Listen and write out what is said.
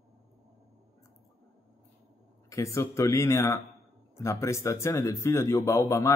Che sottolinea la prestazione del figlio di Oba Oba.